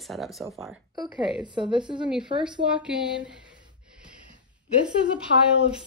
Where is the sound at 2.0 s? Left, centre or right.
Centre.